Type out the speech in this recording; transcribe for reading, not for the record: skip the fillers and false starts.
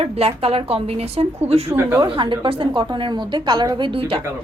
Black colour combination খুবই সুন্দর, 100% কটনের মধ্যে। কালার হবে দুইটা।